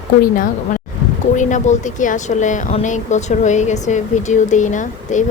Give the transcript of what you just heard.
করি না, মানে করি না বলতে কি আসলে অনেক বছর হয়ে গেছে ভিডিও দেই না। তো।